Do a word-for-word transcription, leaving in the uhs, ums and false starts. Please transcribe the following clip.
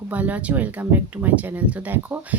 খুব ভালো আছি। Welcome back to my channel. তো দেখো।